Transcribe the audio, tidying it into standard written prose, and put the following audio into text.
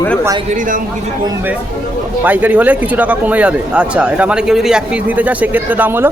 এবারে পাইকারি দাম কিছু কমবে। পাইকারি হলে কিছু টাকা কমে যাবে। আচ্ছা, এটা মানে কেউ যদি এক পিস নিতে চায় সেক্ষেত্রে দাম হলো।